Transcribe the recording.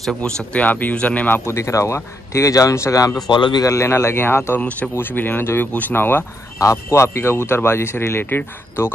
से पूछ सकते हो, यहाँ पे यूज़र नेम आपको दिख रहा होगा, ठीक है। जाओ इंस्टाग्राम पे फॉलो भी कर लेना लगे हाथ, और मुझसे पूछ भी लेना जो भी पूछना होगा आपको आपकी कबूतरबाजी से रिलेटेड। तो।